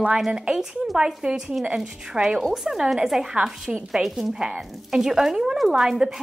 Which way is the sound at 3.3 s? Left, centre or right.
Centre.